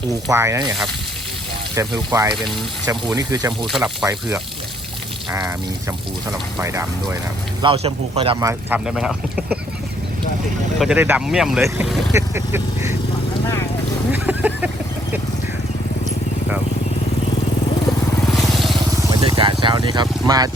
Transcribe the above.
พูควายนะเนี่ยครับ แชมพูควายเป็นแชมพูนี่คือแชมพูสำหรับควายเผือก มีแชมพูสำหรับควายดำด้วยนะครับเราแชมพูควายดำมาทำได้ไหมครับ ก็จะได้ดำเมี่ยมเลย ครับ บรรยากาศเช้านี้ครับมา